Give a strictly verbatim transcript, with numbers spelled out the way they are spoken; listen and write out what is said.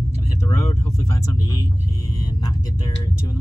Gonna hit the road, hopefully find something to eat and not get there at two in the